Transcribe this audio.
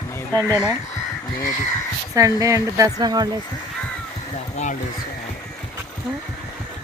సండేనా? Sunday and Dasara holidays. Dasara holidays.